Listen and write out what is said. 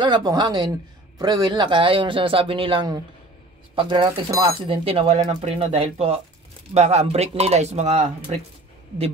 Na pong hangin, free wheel na. Kaya yung sinasabi nilang pagrarating sa mga aksidente na wala ng preno dahil po baka ang brake nila is mga brake.